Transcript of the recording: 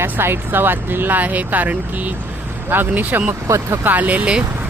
या साईडचा वाचलेला आहे, कारण की अग्निशमक पथक आलेले.